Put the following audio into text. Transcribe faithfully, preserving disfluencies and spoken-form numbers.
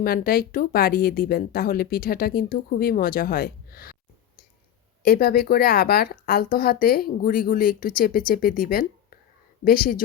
পরিমাণটা একটু বাড়িয়ে দিবেন, তাহলে পিঠাটা কিন্তু খুবই মজা হয়। এভাবে করে আবার আলতো হাতে গুঁড়িগুলি একটু চেপে চেপে দিবেন, বেশি।